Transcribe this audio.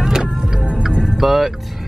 But